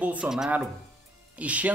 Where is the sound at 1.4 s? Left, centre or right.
Right.